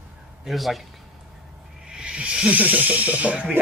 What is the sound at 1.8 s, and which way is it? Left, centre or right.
Speech, centre.